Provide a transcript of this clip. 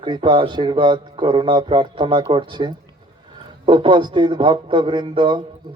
কৃপা আশীর্বাদ করুণা প্রার্থনা করছি। উপস্থিত ভক্তবৃন্দ,